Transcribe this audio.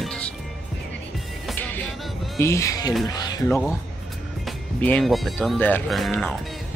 Y el logo bien guapetón de Renault.